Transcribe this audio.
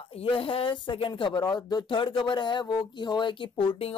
यह है सेकंड खबर। और जो थर्ड खबर है वो की हो है कि पोर्टिंग।